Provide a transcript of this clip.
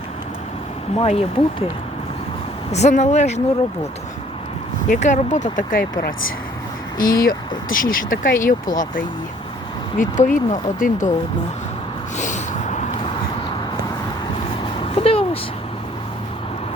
Має бути за належну роботу. Яка робота, така і праця. І, точніше, така і оплата її. Відповідно, один до одного. Подивимось.